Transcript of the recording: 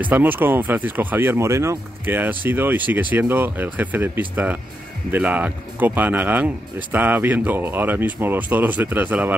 Estamos con Francisco Javier Moreno, que ha sido y sigue siendo el jefe de pista de la Copa Anagán. Está viendo ahora mismo los toros detrás de la